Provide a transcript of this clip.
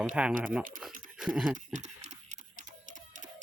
องทางนะครับเนาะ